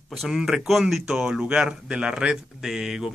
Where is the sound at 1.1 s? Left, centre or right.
Centre.